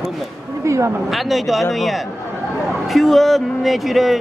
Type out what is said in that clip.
Ano ito? Ano yan? Pure natural.